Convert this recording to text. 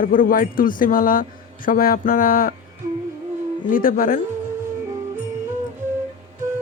তারপরে হোয়াইট তুলসী মালা, সবাই আপনারা নিতে পারেন।